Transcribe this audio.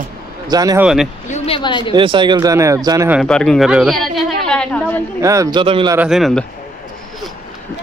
जाने हो भने ए साइकल जाने हो भने पार्किङ गरेर हो त। जता मिलाएर राख्दैन नि त।